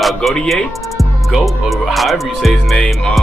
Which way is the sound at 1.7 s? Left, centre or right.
Centre.